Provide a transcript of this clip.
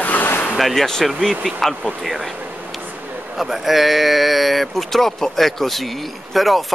Dagli asserviti al potere. Vabbè, purtroppo è così, però.